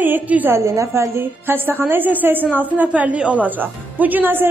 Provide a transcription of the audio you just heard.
750 nəfərlik, xəstəxana isə 86 nəfərlik olacaq. Bu gün.